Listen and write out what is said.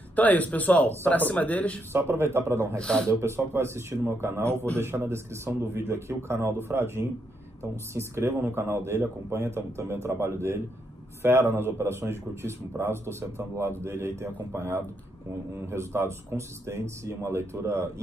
Então é isso, pessoal. Pra cima deles. Só aproveitar para dar um recado aí, o pessoal que vai assistir no meu canal, vou deixar na descrição do vídeo aqui o canal do Fradinho. Então se inscrevam no canal dele, acompanhem também o trabalho dele. Fera nas operações de curtíssimo prazo, estou sentando do lado dele aí, tenho acompanhado com resultados consistentes e uma leitura